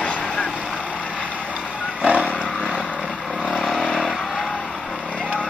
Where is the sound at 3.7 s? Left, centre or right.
Centre.